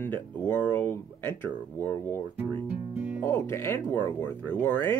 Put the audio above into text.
Enter World War III. Oh, to end World War III. We're